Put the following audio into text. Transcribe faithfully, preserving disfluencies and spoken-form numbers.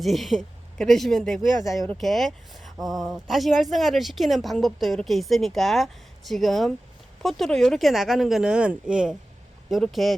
그러시면 되고요. 자, 요렇게 어, 다시 활성화를 시키는 방법도 요렇게 있으니까 지금 포트로 요렇게 나가는 거는 예, 요렇게.